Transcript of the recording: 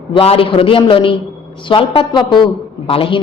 వారి హృదయంలోని స్వల్పత్వపు బలహీన.